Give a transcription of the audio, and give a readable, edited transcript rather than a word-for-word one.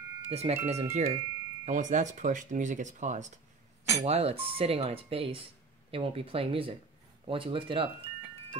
This mechanism here, and once that's pushed, the music gets paused. So while it's sitting on its base, it won't be playing music. But once you lift it up, the